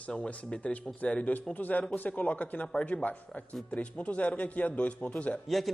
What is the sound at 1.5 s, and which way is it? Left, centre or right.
Speech, left.